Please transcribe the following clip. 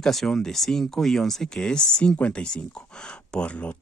De 5 y 11, que es 55. Por lo